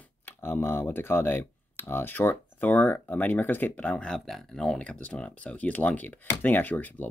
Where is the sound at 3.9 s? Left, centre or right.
Centre.